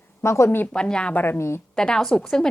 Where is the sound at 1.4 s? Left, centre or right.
Left.